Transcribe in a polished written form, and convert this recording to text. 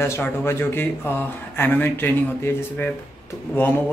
Start होगा, जो कि MMA training होती है, जिसमें वार्म अप।